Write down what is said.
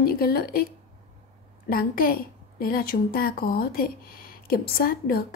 Những cái lợi ích đáng kể đấy là chúng ta có thể kiểm soát được.